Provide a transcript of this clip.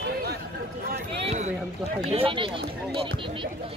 इन्होंने ना मेरी टीम नहीं थी।